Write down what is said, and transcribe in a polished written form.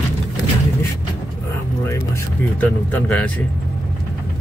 Dan ini mulai masuk di hutan-hutan kayaknya sih.